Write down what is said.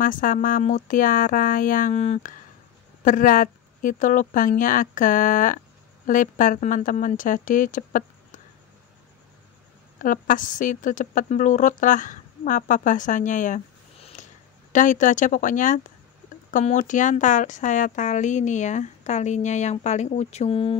Sama-sama mutiara yang berat itu lubangnya agak lebar teman-teman, jadi cepet lepas, itu cepet melurut lah, apa bahasanya ya. Udah itu aja pokoknya. Kemudian saya tali ini ya, talinya yang paling ujung.